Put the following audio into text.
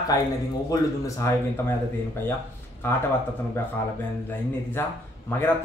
අය ඉන්න. ඉතින් ඕගොල්ලෝ දුන්න සහයෝගයෙන් තමයි අද තේනුක අයියා කාටවත් අත නොබෑ කාලා බැඳලා ඉන්නේ. ඒ නිසා මගේ.